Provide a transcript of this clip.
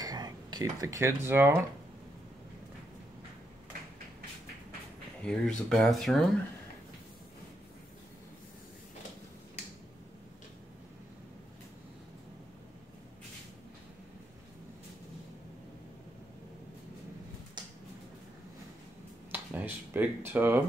Keep the kids out. Here's the bathroom. Nice big tub.